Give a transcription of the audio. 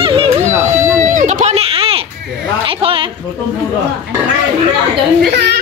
Koj phob ne, aib phob.